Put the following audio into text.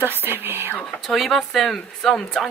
쌤이에요. 저희 반 쌤 썸 짱.